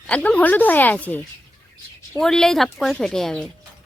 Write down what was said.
একদম হলুদ হয়ে আছে, পড়লেই ধপ করে ফেটে যাবে।